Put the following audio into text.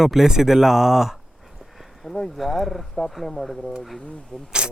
Place ಇದೆಲ್ಲ. ಎಲ್ಲ ಯಾರು ಸ್ಥಾಪನೆ ಮಾಡಿದ್ರು, ಹೆಂಗ್ ಬಂತು?